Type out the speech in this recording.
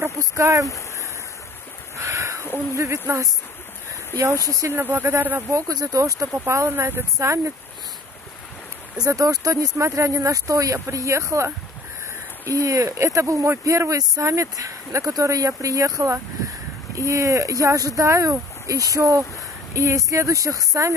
Пропускаем. Он любит нас. Я очень сильно благодарна Богу за то, что попала на этот саммит, за то, что, несмотря ни на что, я приехала. И это был мой первый саммит, на который я приехала. И я ожидаю еще и следующих саммитов.